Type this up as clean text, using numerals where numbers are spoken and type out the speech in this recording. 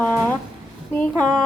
นี่ค่ะ